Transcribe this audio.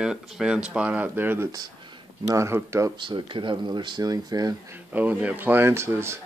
fan spot out there that's not hooked up, so it could have another ceiling fan. Oh, and the appliances.